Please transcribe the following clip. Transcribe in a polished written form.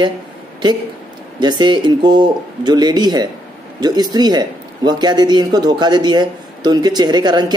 है, ठीक। जैसे इनको जो लेडी है, जो स्त्री है, वह क्या दे दी है, इनको धोखा दे दी है, तो उनके चेहरे का रंग।